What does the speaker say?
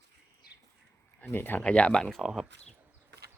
อันนี้ถังขยะบ้านเขาครับ